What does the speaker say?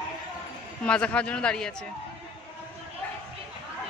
মাজা খাওয়ার জন্য দাঁড়িয়ে আছে।